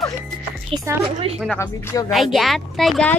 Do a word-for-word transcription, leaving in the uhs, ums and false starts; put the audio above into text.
Kisa. Uy, naka-video Ay, giatay gagi.